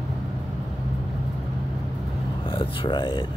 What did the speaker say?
That's right.